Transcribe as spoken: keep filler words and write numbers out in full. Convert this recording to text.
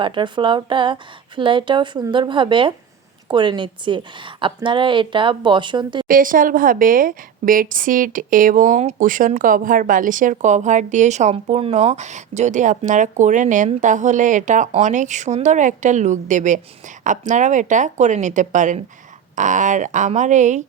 বাটারফ্লাওটা ফ্লাইটাও সুন্দরভাবে করে নিচ্ছি। আপনারা এটা বসন্ত স্পেশালভাবে বেডশিট এবং কুশন কভার, বালিশের কভার দিয়ে সম্পূর্ণ যদি আপনারা করে নেন, তাহলে এটা অনেক সুন্দর একটা লুক দেবে। আপনারাও এটা করে নিতে পারেন। আর আমার এই।